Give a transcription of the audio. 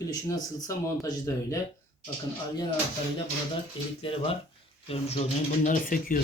Sökülüşü nasılsa montajı da öyle. Bakın alyan anahtarıyla burada delikleri var. Görmüş olduğunuz bunları söküyoruz.